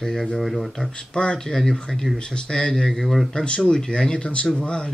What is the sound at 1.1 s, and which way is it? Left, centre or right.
Speech, centre.